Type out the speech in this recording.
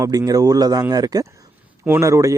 அப்படிங்கிற ஊரில் தாங்க இருக்குது. ஓனருடைய